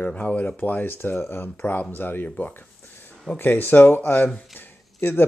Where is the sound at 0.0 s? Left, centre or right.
Left.